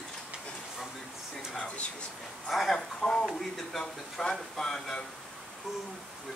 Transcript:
From the single house. Disrespect. I have called redevelopment, trying to find out who